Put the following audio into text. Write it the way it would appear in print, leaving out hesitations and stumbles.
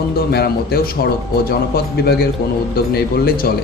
মেরামতেও সড়ক ও জনপথ বিভাগের কোনো উদ্যোগ নেই বললেই চলে।